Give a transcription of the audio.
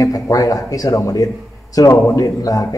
Em phải quay lại cái sơ đồ mạch điện. Sơ đồ mạch điện là cái.